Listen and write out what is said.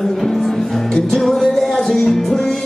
Can do it as he please.